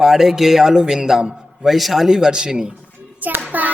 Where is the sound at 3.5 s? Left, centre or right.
Right.